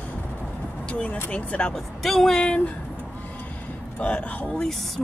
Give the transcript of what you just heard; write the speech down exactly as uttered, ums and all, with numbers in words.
Doing the things that I was doing. But holy smokes.